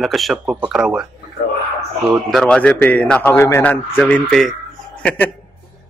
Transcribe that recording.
कश्यप को पकड़ा हुआ है, तो दरवाजे पे ना हवे में ना जमीन पे।